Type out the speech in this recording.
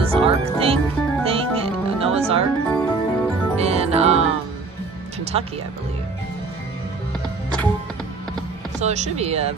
Ark thing, Noah's Ark in Kentucky, I believe. So it should be a